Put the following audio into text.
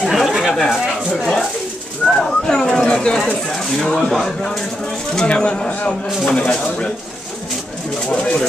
You have that. I don't know what to do with this. You know what? We have one that has a rip.